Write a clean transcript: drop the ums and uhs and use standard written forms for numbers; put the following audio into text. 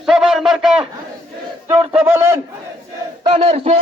সবার মার্কা, জোরসে বলেন, ধানের।